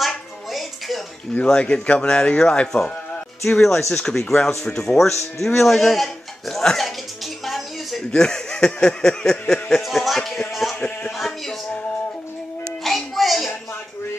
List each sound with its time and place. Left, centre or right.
0.5 s music: centre
1.4 s a man's voice: centre
7.4 s music: centre
8.1 s speech: centre
8.8 s a sound: centre
9.8 s a man's voice: centre
10.5 s a sound: centre
11.1 s music: centre
12.8 s a sound: centre